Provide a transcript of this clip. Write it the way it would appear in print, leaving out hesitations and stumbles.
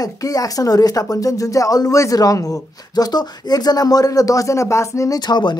केही एक्सनहरू यस्ता पनि छन् जुन चाहिँ अलवेज रङ हो। जस्तो एकजना मरेर 10 जना बाँच्ने नै छ भने।